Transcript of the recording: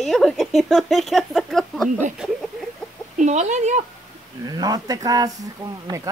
Dijo que no me caso con vos. No le dio. No te cases con... Me